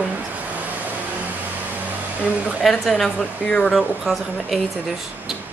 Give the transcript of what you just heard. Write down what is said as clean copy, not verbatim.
En nu moet ik nog editen en over een uur worden we opgehaald en gaan we eten. Dus.